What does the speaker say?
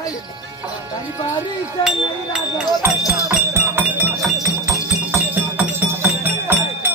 பரிசனை ராஜா.